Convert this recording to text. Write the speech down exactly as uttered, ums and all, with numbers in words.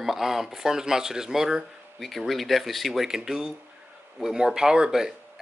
Um, performance mods to this motor, we can really definitely see what it can do with more power, but.